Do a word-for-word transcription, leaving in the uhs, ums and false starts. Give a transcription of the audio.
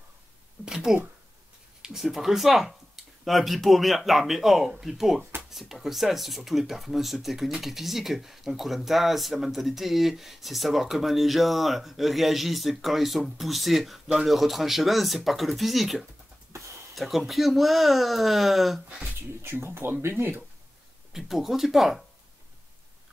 Pipo, c'est pas que ça. Non, Pipo, merde. Non, mais oh, Pipo, c'est pas que ça, c'est surtout les performances techniques et physiques. Dans Koh-Lanta, c'est la mentalité, c'est savoir comment les gens réagissent quand ils sont poussés dans le retranchement, c'est pas que le physique. T'as compris au moins? Tu, tu me prends pour un beignet, toi. Pipo, comment tu parles?